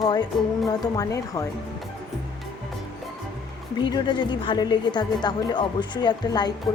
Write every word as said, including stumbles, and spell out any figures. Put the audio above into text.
হয় ও উন্নত মানের হয়। ভিডিওটা যদি ভালো লেগে থাকে, তাহলে অবশ্যই একটা লাইক করে।